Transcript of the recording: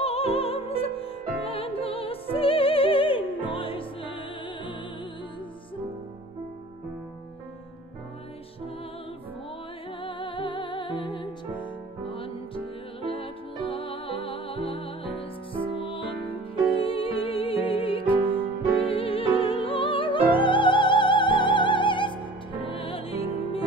And the sea noises. I shall voyage until at last some peak will arise, telling me.